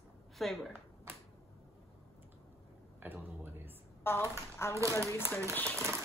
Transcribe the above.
Flavor. I don't know what it is. Well, I'm gonna research.